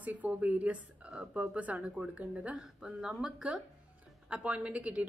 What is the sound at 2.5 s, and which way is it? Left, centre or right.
A woman's voice, centre.